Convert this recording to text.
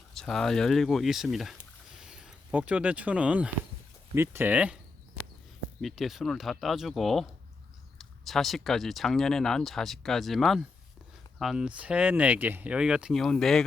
잘 열리고 있습니다. 복조대추는 밑에 순을 다 따주고 자식까지, 작년에 난 자식까지만 한 3, 4개, 여기 같은 경우는